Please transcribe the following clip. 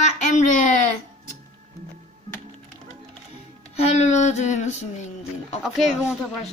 Emre. Hallo Leute, wir müssen wegen den Opfer. Okay, wir unterbrechen.